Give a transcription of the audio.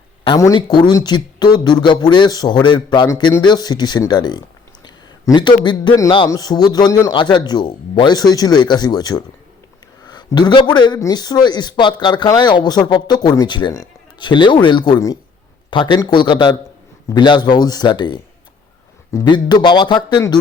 এমনই করুণ চিত্র দুর্গাপুরের শহরের প্রাণকেন্দ্র সিটি সেন্টারে। মৃত বৃদ্ধের নাম সুবোধরঞ্জন আচার্য, বয়স হয়েছিল 81 বছর। দুর্গাপুরের মিশ্র ইস্পাত কারখানায় অবসরপ্রাপ্ত কর্মী ছিলেন। ছেলেও রেলকর্মী, থাকেন কলকাতার বিলাসবহুল ফ্ল্যাটে। বৃদ্ধ বাবা থাকতেন।